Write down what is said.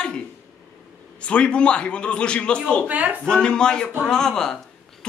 Свої бумаги він розложив на І стол. Він не оперся на має столі. права.